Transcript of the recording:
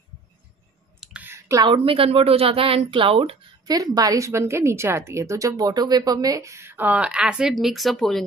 Cloud में convert हो जाता है एंड क्लाउड फिर बारिश बन के नीचे आती है। तो जब वाटर वेपर में acid mix up हो।